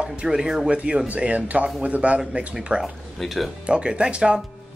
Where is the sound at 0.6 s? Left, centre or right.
Right.